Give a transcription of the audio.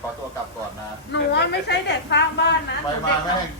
ขอตัวกลับก่อนนะ หนูว่าไม่ใช่เด็กสร้างบ้านนะ ไปมาแม่ง